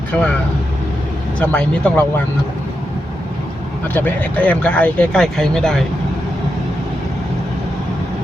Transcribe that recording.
เขาว่า สมัยนี้ต้องระวังครับ เราจะไปแอมกับไอใกล้ๆใครไม่ได้